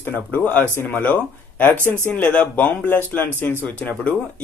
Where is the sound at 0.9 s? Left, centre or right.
Centre.